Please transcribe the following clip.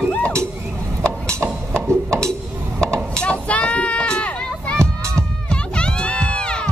小三。